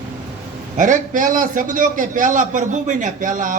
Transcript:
હરેક પહેલા શબ્દો કે પહેલા પ્રભુ બન્યા, પહેલા.